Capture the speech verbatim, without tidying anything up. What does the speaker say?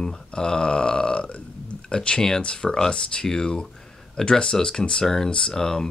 Uh, a chance for us to address those concerns um,